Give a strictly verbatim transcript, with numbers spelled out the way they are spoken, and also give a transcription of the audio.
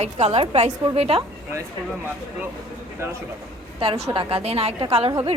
White colour, price পড়বে এটা? Price পড়বে মাত্র তেরোশো টাকা। তেরোশো টাকা। দেন আরেকটা কালার হবে।